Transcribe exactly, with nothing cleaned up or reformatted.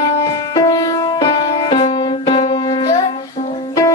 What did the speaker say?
(no speech)